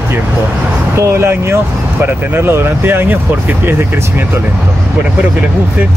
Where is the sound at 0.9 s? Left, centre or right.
Right.